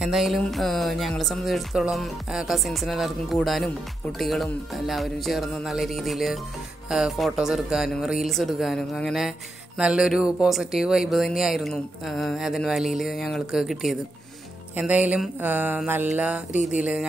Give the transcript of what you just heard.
എന്തായാലും ഞങ്ങളെ സംബന്ധിച്ചിടത്തോളം കസിൻസിനെല്ലാവർക്കും കൂടാനും കുട്ടികളും എല്ലാവരും ചേർന്ന് നല്ല രീതിയിൽ ഫോട്ടോസ് എടുക്കാനും റീൽസ് എടുക്കാനും അങ്ങനെ നല്ലൊരു പോസിറ്റീവ് വൈബ് തന്നെയായിരുന്നു ഏദൻ വാലിയിൽ ഞങ്ങൾക്ക് കിട്ടിയത്. എന്തായാലും നല്ല രീതിയിൽ.